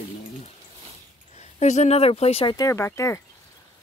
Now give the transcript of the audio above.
There's another place right there, back there.